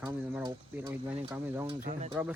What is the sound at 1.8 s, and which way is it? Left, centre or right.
Speech, right.